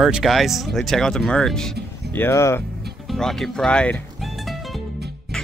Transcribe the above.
Merch, guys. Check out the merch. Yeah, Rocky Pride.